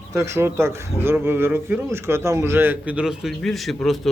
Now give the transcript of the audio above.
Так що отак зробили рокіровочку, а там вже як підростуть більші, просто.